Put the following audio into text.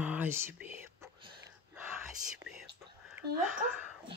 Mazi bebo, mazi bebo.